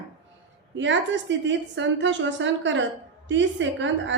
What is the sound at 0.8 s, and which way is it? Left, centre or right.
A woman's voice, right.